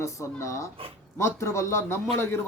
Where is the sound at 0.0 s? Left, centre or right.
Left.